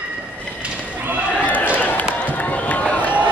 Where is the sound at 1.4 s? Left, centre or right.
Left.